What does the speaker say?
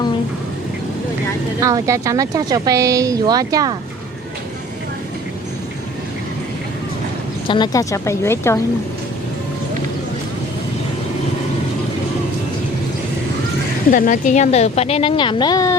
Cas tsam no cag tseem pais yuav cag. Tsam no cag tseem pais yuav ib co. Ntawm no ces yog ntawm pas dej Nab Ngam na,